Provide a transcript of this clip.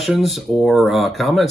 Questions or comments?